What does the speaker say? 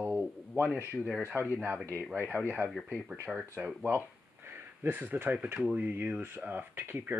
One issue there is, how do you navigate, right? How do you have your paper charts out? Well, this is the type of tool you use to keep your